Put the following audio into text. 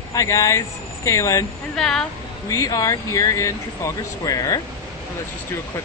Hi guys, it's Kaylin. And Val. We are here in Trafalgar Square. Let's just do a quick